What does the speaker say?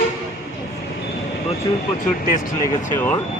প্রচুর প্রচুর টেস্ট লেগেছে ওর।